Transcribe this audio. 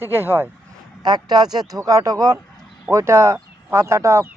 থেকে হয়। একটা আছে থোকা টগর, ওইটা পাতাটা।